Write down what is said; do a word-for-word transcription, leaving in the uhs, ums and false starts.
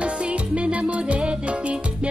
Me enamoré de ti.